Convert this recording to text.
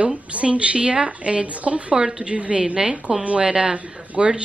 Eu sentia desconforto de ver, né, como era gordinho.